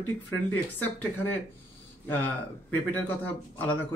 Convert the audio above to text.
Friendly, except এখানে পেঁপেটার কথা আলাদা করে।